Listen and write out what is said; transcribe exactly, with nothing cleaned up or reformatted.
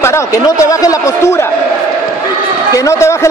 Parado, que no te baje la postura. Que no te baje.